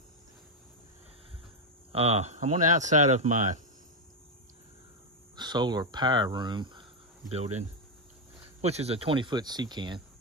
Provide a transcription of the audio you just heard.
I'm on the outside of my solar power room building, which is a 20-foot sea can.